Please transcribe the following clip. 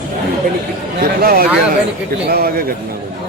કેટલા વાગે ઘટના બની?